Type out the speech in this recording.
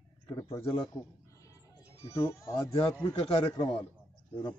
ఇక్కడ ప్రజలకు ఇటు ఆధ్యాత్మిక కార్యక్రమాలు ఏదైనా.